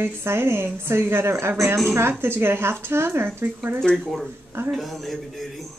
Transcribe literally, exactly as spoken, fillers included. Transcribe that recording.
Exciting. So you got a, a Ram truck. Did you get a half ton or a three quarter? Three quarter All right. ton heavy duty.